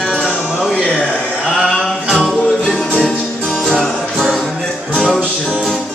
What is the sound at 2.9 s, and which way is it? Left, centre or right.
Music, left.